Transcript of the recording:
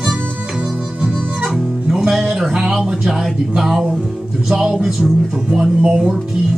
No matter how much I devour, there's always room for one more piece.